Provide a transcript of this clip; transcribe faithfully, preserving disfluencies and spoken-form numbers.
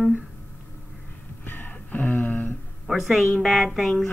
Uh, Or saying bad things.